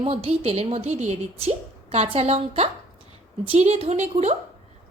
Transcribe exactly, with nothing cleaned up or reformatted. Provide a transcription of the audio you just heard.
মধ্যেই তেলের মধ্যেই দিয়ে দিচ্ছি কাঁচা লঙ্কা, জিরে ধনে গুঁড়ো।